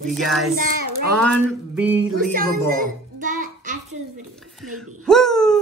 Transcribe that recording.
You guys, unbelievable. That after the video, maybe. Woo!